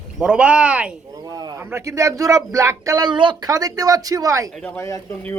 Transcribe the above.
বড় ভাই, বড় ভাই। আমরা কিন্তু এক জোড়া ব্ল্যাক কালার লক্ষা দেখতে পাচ্ছি ভাই। এটা ভাই একদম নিউ।